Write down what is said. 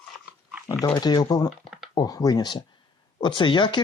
Давайте я його певно. О, винявся. Оце якір.